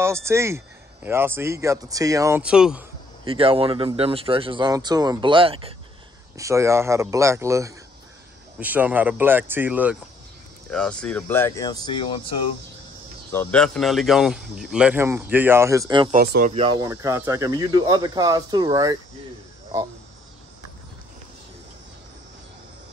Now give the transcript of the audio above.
T. Y'all see he got the T on too. He got one of them demonstrations on too in black. Let me show y'all how the black look. Let me show them how the black T look. Y'all see the black MC one too. So definitely gonna let him get y'all his info. So if y'all want to contact him, you do other cars too, right? Yeah. Oh.